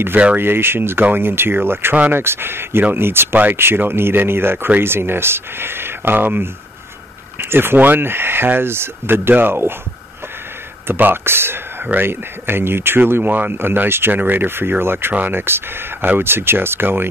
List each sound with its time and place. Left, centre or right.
0.4 s speech: right
10.9 s speech: right